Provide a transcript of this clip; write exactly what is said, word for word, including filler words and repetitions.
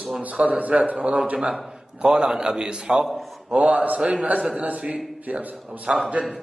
ونسخات الأثبات رواه الجماعة. قال عن أبي إسحاق. هو إسرائيل من أثبت الناس في في أبي إسحاق، أبو إسحاق جد.